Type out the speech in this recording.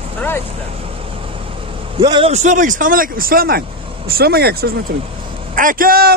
Yo'q, yo'q, ushlamang, Samil aka, ushlamang. Ushlamang aka, shoshmay turing. Aka.